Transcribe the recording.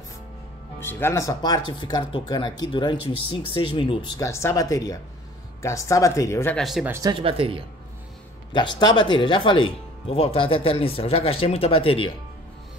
Chegar nessa parte e ficar tocando aqui durante uns 5, 6 minutos. Gastar bateria. Gastar bateria. Eu já gastei bastante bateria. Gastar bateria, já falei. Vou voltar até a tela inicial. Eu já gastei muita bateria.